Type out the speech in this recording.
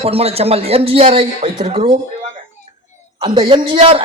பொன்மனச்செம்மல் எம்ஜிஆரை வைத்திருக்கிறோம். அந்த எம்ஜிஆர்.